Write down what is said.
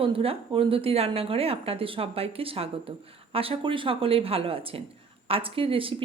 বন্ধুরা, অরুন্ধতী রান্নাঘরে আপনাদের সবাইকে স্বাগত। আশা করি সকলেই ভালো আছেন। আজকের রেসিপি।